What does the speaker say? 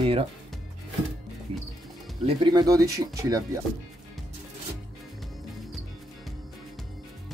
Nera. Qui. Le prime 12 ce le abbiamo.